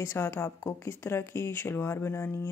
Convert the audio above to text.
के साथ आपको किस तरह की शलवार बनानी है।